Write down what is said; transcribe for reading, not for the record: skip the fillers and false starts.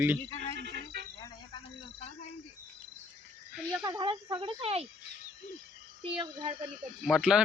पण एका झाडाचं सगळंच आहे आई. ते एक झाड पलीकडचं. म्हटलं.